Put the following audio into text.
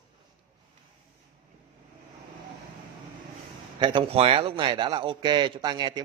Hệ thống khóa lúc này đã là ok, chúng ta nghe tiếng.